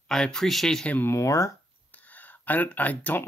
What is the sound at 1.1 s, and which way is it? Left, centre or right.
Speech, left.